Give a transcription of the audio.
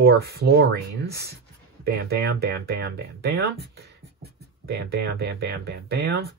Four fluorines. Bam, bam, bam, bam, bam, bam. Bam, bam, bam, bam, bam, bam.